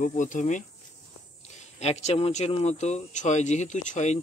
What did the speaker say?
প্রথমে 1 চামচের মতো যেহেতু 6 ইঞ্চি।